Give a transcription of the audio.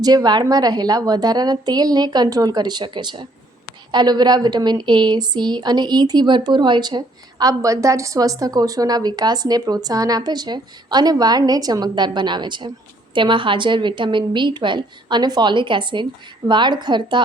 જે વાળમાં રહેલા વધારાના તેલને કંટ્રોલ કરી શકે છે. Aloe vera vitamin A, C અને ઈથી ભરપૂર હોય છે. આ બધા જ સ્વસ્થ કોષોના વિકાસને પ્રોત્સાહન આપે છે અને વાળને ચમકદાર બનાવે છે. તેમાં હાજર વિટામિન B12 અને ફોલિક એસિડ વાળ ખરતા.